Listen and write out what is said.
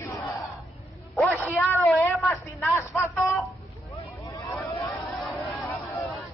Όχι άλλο αίμα στην άσφαλτο.